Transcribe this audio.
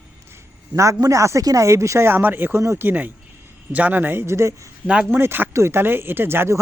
নাগমণি আছে কি না এই বিষয়ে আমার এখনও কি নাই জানা নাই। যদি নাগমণি থাকতোই তাহলে এটা জাদুঘর।